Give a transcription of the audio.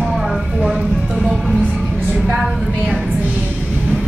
Are for the local music industry, Battle of the Bands, I mean.